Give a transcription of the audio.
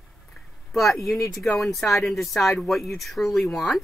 But you need to go inside and decide what you truly want.